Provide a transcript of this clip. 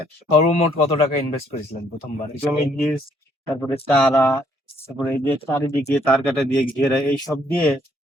সর্বমোট কত টাকা ইনভেস্ট করেছিলেন প্রথমবার? জমি লিজ, তারপরে চারা, তারপরে এই যে চারিদিকে তার কাটা দিয়ে ঘেরা, এইসব দিয়ে।